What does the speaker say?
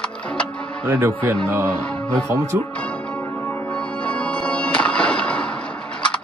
Ở đây điều khiển hơi khó một chút.